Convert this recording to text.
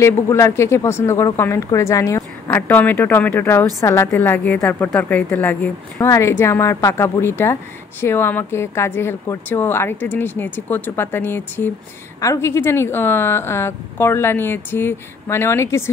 লেবুগুলো আর কে কে পছন্দ করো কমেন্ট করে জানিও। আর টমেটোটাও সালাতে লাগে, তারপর তরকারিতে লাগে। আর এই যে আমার পাকা বুড়িটা, সেও আমাকে কাজে হেল্প করছে। ও আরেকটা জিনিস নিয়েছি, কচু পাতা নিয়েছি, আরও কি কি জানি, করলা নিয়েছি, মানে অনেক কিছু।